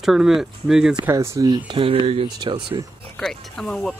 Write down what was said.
Tournament, me against Cassidy, Tanner against Chelsea. Great. I'm gonna whoop.